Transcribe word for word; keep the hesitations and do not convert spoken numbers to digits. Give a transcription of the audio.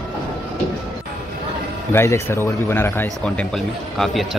Guys एक सरोवर भी बना रखा है इस्कॉन टेम्पल में, काफ़ी अच्छा।